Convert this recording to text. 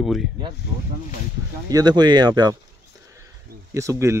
पूरी। ये देखो, ये यहाँ पे आप, ये सूख गई।